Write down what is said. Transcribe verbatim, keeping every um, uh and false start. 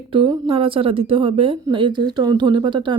একটু নাড়াচাড়া দিতে হবে। এই যে ধনে পাতাটা।